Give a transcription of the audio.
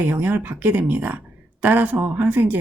영향을 받게 됩니다. 따라서 항생제